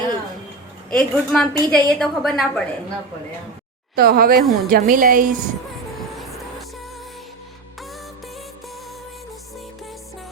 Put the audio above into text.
એક ઘૂંટમાં પી જઈએ તો ખબર ના પડે. ના પડે. તો હવે હું જમી લઈશ.